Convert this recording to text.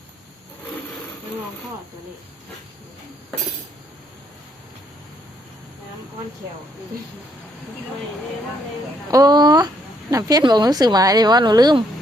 ยังลองข้อตัวนี้ น้ำอ้อนแขว โอ้ น้ำเพี้ยนบอกหนูซื้อมาเลยว่าหนูลืม